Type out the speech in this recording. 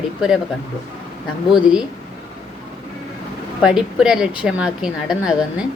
പടിപ്പുര കണ്ടു. നമ്പൂതിരി പടിപ്പുര ലക്ഷ്യമാക്കി നടന്നകന്ന്.